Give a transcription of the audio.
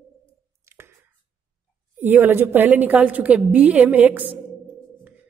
ये वाला जो पहले निकाल चुके BMX।